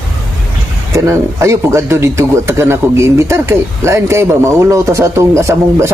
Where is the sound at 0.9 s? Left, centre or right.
Right.